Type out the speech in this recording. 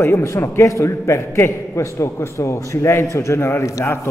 Io mi sono chiesto il perché questo silenzio generalizzato.